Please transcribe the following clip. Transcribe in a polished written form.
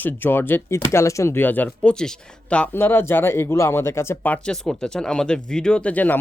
Georgette Eid collection 2025। তো আপনারা যারা এগুলো আমাদের কাছে পারচেস করতে চান, আমাদের ভিডিওতে যে